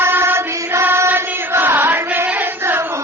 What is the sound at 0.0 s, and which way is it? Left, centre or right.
Chant, right.